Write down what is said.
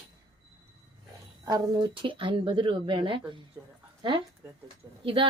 650 രൂപയാണ്. ഇതാണ്.